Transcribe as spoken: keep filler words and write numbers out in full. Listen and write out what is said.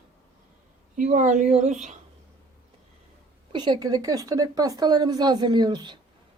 Yuvarlıyoruz. Bu şekilde köstebek pastalarımızı hazırlıyoruz.